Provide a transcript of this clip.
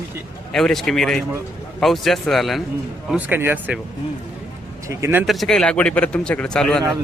Average कमी राहील, पाऊस जास्त झाला ना, नुकसानी जास्त आहे भाऊ. ठीक आहे, नंतरच्या काही लागवडी परत तुमच्याकडे चालू आहे?